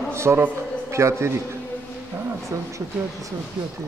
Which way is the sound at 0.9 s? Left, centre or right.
Right.